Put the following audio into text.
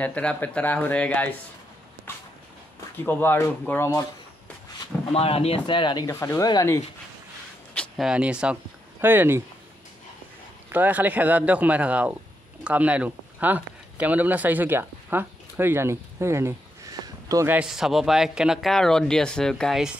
লেতেৰা পেতেৰা হৈ থাকে গাইছ, কি ক'ব আৰু গৰমত। আমাৰ ৰাণী আছে, ৰাণীক দেখা দিওঁ। ঐ ৰাণী, ৰাণী চাওক, সেই ৰাণী, তই খালি খেজাতে সোমাই থাকা আৰু কাম নাই তোৰ। হা, কেমেৰা মানে চাইছ কিয়া? হা, সেই ৰাণী, সেই ৰাণী। তো গাইছ, চাব পাৰে কেনেকুৱা ৰ'দ দি আছে গাইছ।